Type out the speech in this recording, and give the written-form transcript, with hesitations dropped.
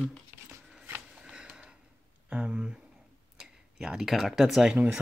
Ja, die Charakterzeichnung ist